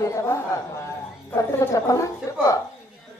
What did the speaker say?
కరెక్ట్గా చెప్పనా? చెప్పు.